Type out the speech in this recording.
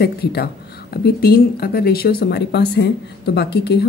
Sec theta. अभी तीन अगर रेशियोज हमारे पास हैं तो बाकी के हम।